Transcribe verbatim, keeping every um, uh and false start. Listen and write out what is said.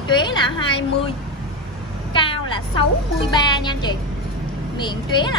Chuế là hai mươi, cao là sáu mươi ba nha anh chị. Miệng chuế là